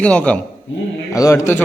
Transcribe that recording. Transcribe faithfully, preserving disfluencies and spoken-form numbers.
നോക്കാം. അതോ അടുത്ത.